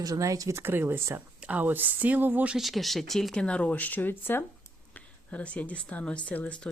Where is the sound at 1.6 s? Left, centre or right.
Right.